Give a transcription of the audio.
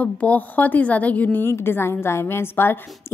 बहुत ही ज़्यादा unique design आए हुए हैं इस बार।